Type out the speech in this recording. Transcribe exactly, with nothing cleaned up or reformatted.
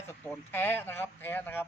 Stone แท้นะครับ แท้นะครับ